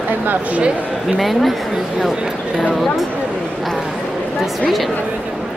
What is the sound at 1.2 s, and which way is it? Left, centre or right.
Speech, centre.